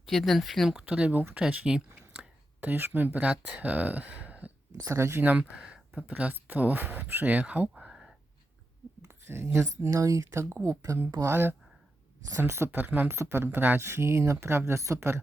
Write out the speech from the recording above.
Jeden film, który był wcześniej, to już mój brat z rodziną po prostu przyjechał. No i tak głupio mi było, ale są super, mam super braci i naprawdę super.